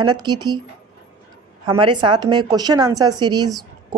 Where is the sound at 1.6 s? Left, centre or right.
Centre.